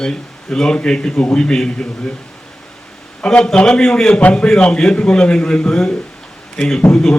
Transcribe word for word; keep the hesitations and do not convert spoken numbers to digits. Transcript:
எல்லோரும் கேட்க உரிமை இருக்கிறது. ஆனால் தலைமையுடைய பண்பை நாம் ஏற்றுக்கொள்ள வேண்டும் என்று நீங்கள் புரிந்து கொள்ள.